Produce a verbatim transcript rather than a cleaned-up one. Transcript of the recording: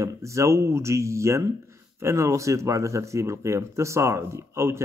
زوجيا فإن الوسيط بعد ترتيب القيم تصاعدي أو.